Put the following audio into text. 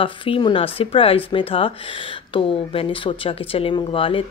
काफ़ी मुनासिब प्राइस में था, तो मैंने सोचा कि चले मंगवा लेते।